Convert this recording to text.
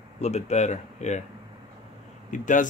A little bit better here. It does.